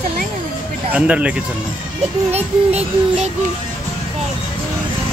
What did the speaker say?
अंदर लेके चलना है।